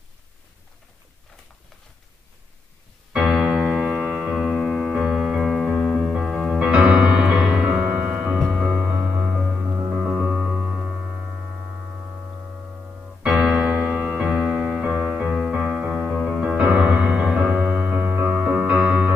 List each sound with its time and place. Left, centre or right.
3.1 s piano: centre
4.9 s music: centre
6.7 s music: centre
9.6 s music: right
9.9 s music: centre
13.3 s music: centre
13.7 s music: centre
15.2 s music: centre
16.1 s music: centre
16.3 s music: centre